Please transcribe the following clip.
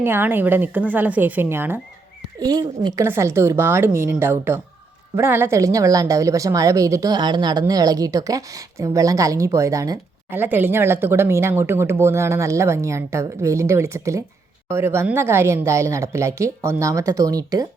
തന്നെയാണ് ഇവിടെ നിൽക്കുന്ന സ്ഥലം സേഫ് തന്നെയാണ്. ഈ നിൽക്കുന്ന സ്ഥലത്ത് ഒരുപാട് മീനുണ്ടാവും കേട്ടോ. ഇവിടെ നല്ല തെളിഞ്ഞ വെള്ളം ഉണ്ടാവില്ല, പക്ഷെ മഴ പെയ്തിട്ടും അവിടെ നടന്ന് ഇളകിയിട്ടൊക്കെ വെള്ളം കലങ്ങിപ്പോയതാണ്. നല്ല തെളിഞ്ഞ വെള്ളത്തിൽ കൂടെ മീൻ അങ്ങോട്ടും ഇങ്ങോട്ടും പോകുന്നതാണ് നല്ല ഭംഗിയാണ് കേട്ടോ വെയിലിന്റെ വെളിച്ചത്തിൽ. അവർ വന്ന കാര്യം എന്തായാലും നടപ്പിലാക്കി. ഒന്നാമത്തെ തോണിയിട്ട്.